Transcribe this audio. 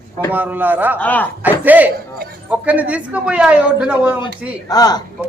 కుమారులారా, అయితే ఒక్కరిని తీసుకుపోయి ఆ ఒడ్డున ఉంచి.